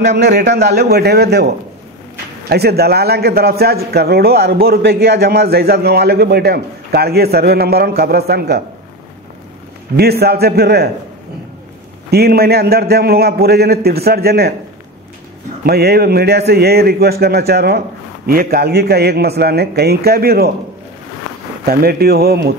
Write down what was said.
अपने रिटर्न डाले बैठे हुए थे वो। ऐसे दलालों की तरफ से आज करोड़ों अरबों रुपए की आज हमारे जायदाद गंवा के बैठे हम। कालगी सर्वे नंबर 1 कब्रिस्तान का 20 साल से फिर रहे, 3 महीने अंदर थे हम लोग पूरे जने 63 जने। मैं यही मीडिया से यही रिक्वेस्ट करना चाह रहा हूँ, ये कालगी का एक मसला नहीं, कहीं का भी हो, कमेटी हो।